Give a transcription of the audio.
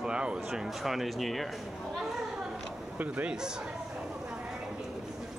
Flowers during Chinese New Year. Look at these.